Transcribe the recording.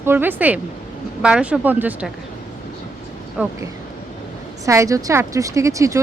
পড়বে সেম 1250 টাকা। ওকে, সাইজ হচ্ছে 38 থেকে 46।